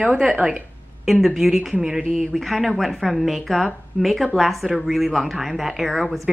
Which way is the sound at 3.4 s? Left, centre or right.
Centre.